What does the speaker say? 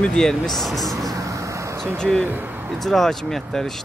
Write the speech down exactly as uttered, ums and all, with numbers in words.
Ümid yerimiz sizsiniz. Çünki icra hakimiyyətləri işləyir.